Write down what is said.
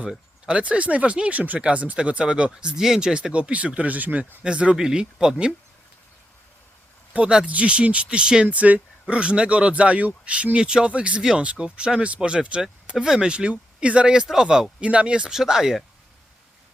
Ale co jest najważniejszym przekazem z tego całego zdjęcia i z tego opisu, który żeśmy zrobili pod nim? Ponad 10 tysięcy różnego rodzaju śmieciowych związków przemysł spożywczy wymyślił i zarejestrował i nam je sprzedaje.